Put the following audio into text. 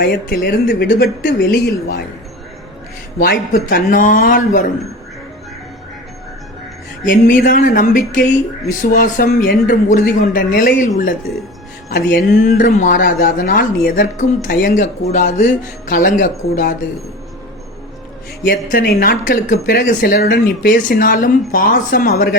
பயத்திலிருந்து விடுபட்டு வெளியில் வாய். வாய்ப்பு தன்னால் வரும். என் மீதான நம்பிக்கை, விசுவாசம் என்றும் உறுதி கொண்ட நிலையில் உள்ளது. அது என்றும் மாறாது. அதனால் நீ எதற்கும் தயங்கக்கூடாது, கலங்கக்கூடாது. எத்தனை நாட்களுக்கு பிறகு சிலருடன் நீ பேசினாலும் பாசம் அவர்கள்.